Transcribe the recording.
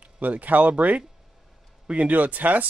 Let it calibrate. We can do a test.